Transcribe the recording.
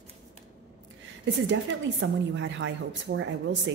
This is definitely someone you had high hopes for. I will say